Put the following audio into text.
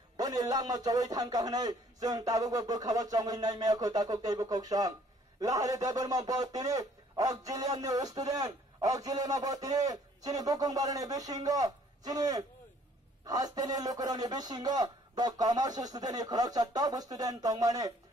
Boni langma chowai thangka hinui chwng tabukbo bwkhao chongwi naimaya kho takhuk tei bukhuk song. Lahari Debbarma bo tini Auxilium ni student, Auxilium bo tini chini bukung barani bisingo, chini hasteni lukurokni bisingo bo commerce student ni khoroksa top student tongmani.